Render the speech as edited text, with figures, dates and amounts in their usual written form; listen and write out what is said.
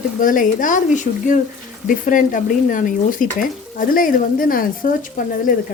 பதிலாக ஏதாவது we should give different அப்படின்னு நான் யோசிப்பேன். அதில் இது வந்து நான் சர்ச் பண்ணதில் இது.